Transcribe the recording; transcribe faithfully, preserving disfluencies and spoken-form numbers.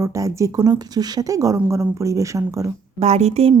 পরোটা যে কোনো কিছুর সাথে গরম গরম পরিবেশন করো। বাড়িতে।